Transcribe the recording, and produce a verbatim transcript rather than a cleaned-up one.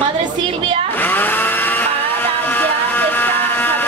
Madre Silvia, para ya esta.